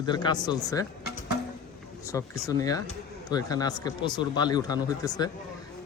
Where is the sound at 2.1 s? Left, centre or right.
Centre.